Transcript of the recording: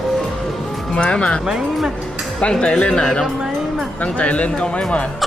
มามา ไม่มา ตั้งใจเล่นหน่อยต้อง ไม่มา ตั้งใจเล่นก็ไม่มา